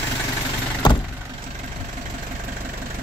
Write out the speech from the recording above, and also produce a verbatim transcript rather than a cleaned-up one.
(no speech)